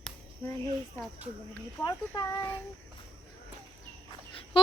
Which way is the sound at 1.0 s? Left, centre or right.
Centre.